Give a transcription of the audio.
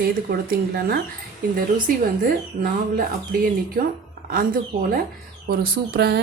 செய்து கொடுத்தீங்களன்னா இந்த ருசி வந்து நாவில் அப்படியே நிற்கும். அந்த போல் ஒரு சூப்பரான.